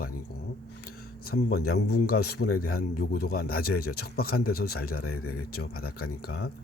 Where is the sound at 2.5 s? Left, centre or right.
Left.